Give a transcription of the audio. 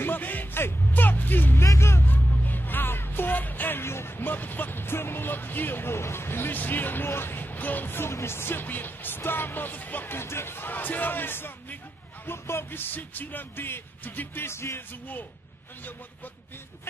Hey, fuck you, nigga! Our fourth annual motherfucking Criminal of the Year Award. And this year award goes to the recipient, Star motherfucking Dick. Tell me something, nigga. What bogus shit you done did to get this year's award? None of your motherfucking business.